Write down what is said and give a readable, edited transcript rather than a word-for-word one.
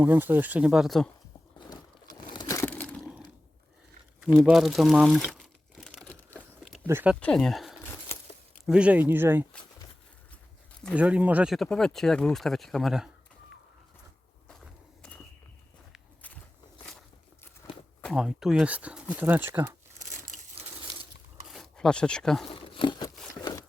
Mówiąc, to jeszcze nie bardzo mam doświadczenie. Wyżej, niżej. Jeżeli możecie, to powiedzcie, jak wy ustawiacie kamerę. O, i tu jest buteleczka, flaszeczka.